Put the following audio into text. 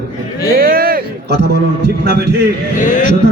কথা বলুন ঠিক না বেঠিক?